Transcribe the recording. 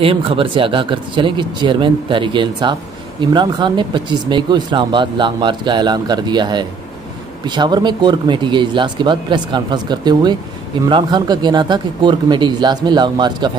अहम खबर से आगाह करते चलें कि चेयरमैन तहरीक इंसाफ इमरान खान ने 25 मई को इस्लामाबाद लॉन्ग मार्च का ऐलान कर दिया है। पेशावर में कोर कमेटी के इजलास के बाद प्रेस कॉन्फ्रेंस करते हुए इमरान खान का कहना था कि कोर कमेटी इजलास में लॉन्ग मार्च का।